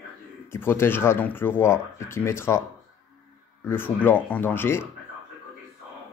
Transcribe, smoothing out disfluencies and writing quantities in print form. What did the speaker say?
qui protégera donc le roi et qui mettra le fou blanc en danger.